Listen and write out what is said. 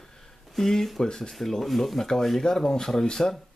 Y pues me acaba de llegar, vamos a revisar.